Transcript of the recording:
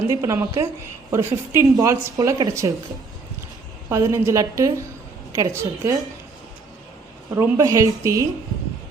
வந்து இப்போ நமக்கு ஒரு 15 பால்ஸ் போல் கிடச்சிருக்கு. 15 லட்டு கிடச்சிருக்கு. ரொம்ப ஹெல்த்தி.